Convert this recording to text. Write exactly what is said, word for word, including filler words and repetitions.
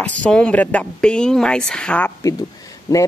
A sombra dá bem mais rápido, né?